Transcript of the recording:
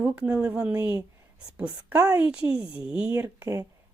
Гукнули вони, спускаючись з гірки.